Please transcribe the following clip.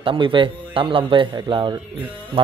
80V, 85V hoặc là.